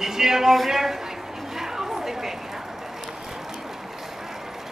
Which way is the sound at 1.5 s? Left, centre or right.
Centre.